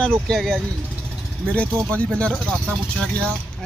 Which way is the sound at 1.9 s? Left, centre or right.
Centre.